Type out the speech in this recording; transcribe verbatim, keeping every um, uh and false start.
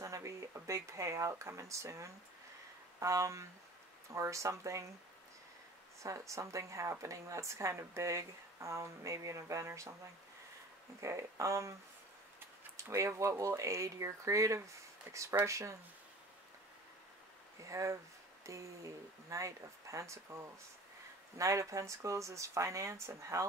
Gonna be a big payout coming soon, um, or something, so, something happening that's kind of big, um, maybe an event or something. Okay, um, we have what will aid your creative expression. We have the Knight of Pentacles. Knight of Pentacles is finance and health.